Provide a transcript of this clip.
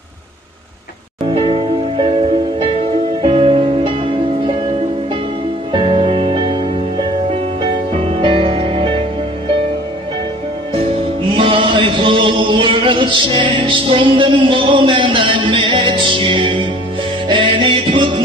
My whole world changed from the moment I met you, and it put